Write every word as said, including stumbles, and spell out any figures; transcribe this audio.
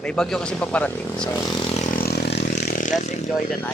May bagyo kasi paparating. So, let's enjoy the night.